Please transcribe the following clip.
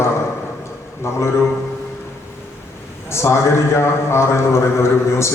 നമ്മളൊരു സാഗരിക ആർ എന്ന് പറയുന്ന ഒരു മ്യൂസിക്.